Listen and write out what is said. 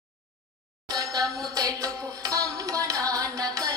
స్వాగతము తెలుపు అమ్మ నాన్న.